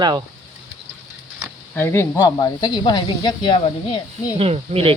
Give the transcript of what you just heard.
ลาว ให้วิ่งพร้อมบาดนี้ ตะกี้บ่ให้วิ่งจักเทื่อ บาดนี้มี มีเลข